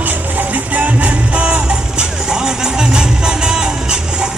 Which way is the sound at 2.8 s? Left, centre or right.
Centre.